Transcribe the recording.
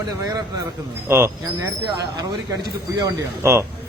വണ്ടി റയറായിട്ടാണ് ഇറക്കുന്നത്. ഞാൻ നേരത്തെ 60 രൂപയ്ക്ക് അടിച്ചിട്ട് പുതിയ വണ്ടിയാണ്.